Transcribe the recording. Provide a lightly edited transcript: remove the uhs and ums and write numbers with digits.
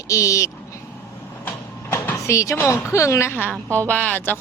อีก 4 ชั่วโมงครึ่งนะคะ เพราะว่าเจ้า